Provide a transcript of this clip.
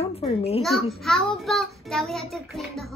For me. No, how about that we have to clean the whole